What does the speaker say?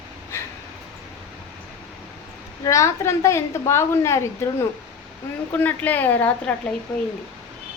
రాత్రంతా ఎంత బాగున్నారు ఇద్దరును, అనుకున్నట్లే రాత్రి అట్లా అయిపోయింది.